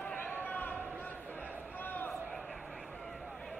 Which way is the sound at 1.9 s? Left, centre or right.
Left.